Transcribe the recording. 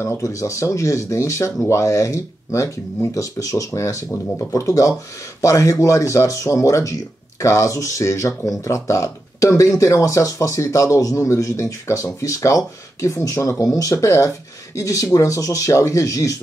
Na autorização de residência, no AR, né, que muitas pessoas conhecem quando vão para Portugal, para regularizar sua moradia, caso seja contratado. Também terão acesso facilitado aos números de identificação fiscal, que funciona como um CPF, e de segurança social e registro.